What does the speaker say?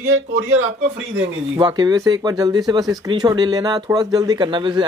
ये कोरियर आपको फ्री देंगे जी। वाकई वैसे एक बार जल्दी से बस स्क्रीनशॉट ले लेना, थोड़ा सा जल्दी करना, वैसे।